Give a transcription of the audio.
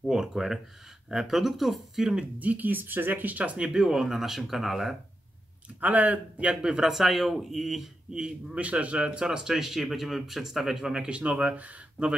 Workwear. Produktów firmy Dickies przez jakiś czas nie było na naszym kanale, ale jakby wracają i myślę, że coraz częściej będziemy przedstawiać Wam jakieś nowe